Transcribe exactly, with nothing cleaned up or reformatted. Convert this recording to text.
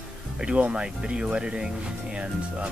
I do all my video editing and uh,